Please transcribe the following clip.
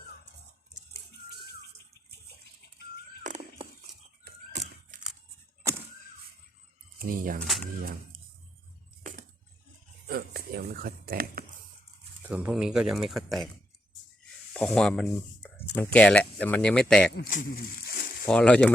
นี่ยัง ยังไม่ค่อยแตก ส่วนพวกนี้ก็ยังไม่ค่อยแตก เพราะว่ามันแก่แหละ แต่มันยังไม่แตก เพราะเรายัง